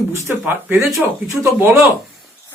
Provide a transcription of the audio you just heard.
বুঝতে পেরেছো? কিছু তো বলো।